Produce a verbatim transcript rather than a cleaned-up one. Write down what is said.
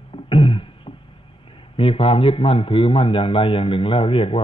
มีความยึดมั่นถือมั่นอย่างใดอย่างหนึ่งแล้วเรียกว่า